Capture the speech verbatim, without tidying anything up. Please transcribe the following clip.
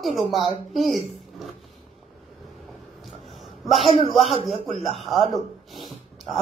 كلوا معي please. ما حلو الواحد ياكل لحاله.